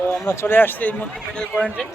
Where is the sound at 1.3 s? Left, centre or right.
Centre.